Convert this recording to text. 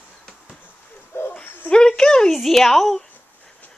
Where'd it go, Easy Owl?